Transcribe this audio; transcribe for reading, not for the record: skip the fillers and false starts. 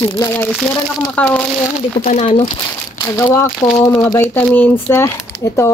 Hindi na ayos. Meron ako macaroni, hindi ko pa na ano. Nagawa ko, mga vitamins. Ito.